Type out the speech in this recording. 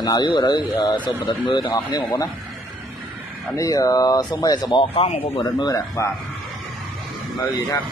ណាយូរឥឡូវសូមពិនិត្យមើលទាំងអស់គ្នាបងប្អូនណាអានេះសូម្បីតែសបកកង់បងប្អូនពិនិត្យមើលណាបាទនៅនិយាយថា។